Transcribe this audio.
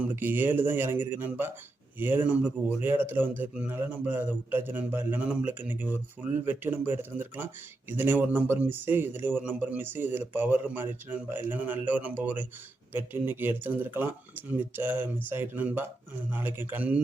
நம்மளுக்கு 7 தான் இறங்கியிருக்கு நண்பா. 7 நம்மளுக்கு ஒரே இடத்துல வந்திருக்கிறதுனால நம்ம அதை விட்டாச்சு நண்பா. இல்லைன்னா நம்மளுக்கு இன்றைக்கி ஒரு ஃபுல் வெற்றி நம்ம எடுத்துருந்துருக்கலாம். இதுலேயும் ஒரு நம்பர் மிஸ்ஸு, இதுலேயும் ஒரு நம்பர் மிஸ்ஸு, இதில் பவர் மாறிடுச்சு நண்பா. இல்லைன்னா நல்ல ஒரு நம்ம ஒரு வெற்றி இன்றைக்கி எடுத்துருந்துருக்கலாம். மிஸ் ஆகிட்டு நண்பா. நாளைக்கு.